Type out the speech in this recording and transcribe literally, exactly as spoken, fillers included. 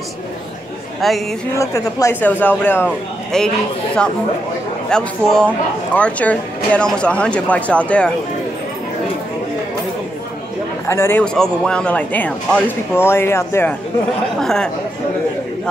Like, if you looked at the place that was over there, eighty something, that was full. Archer, he had almost a hundred bikes out there. I know they was overwhelmed. They're like, damn, all these people are already out there.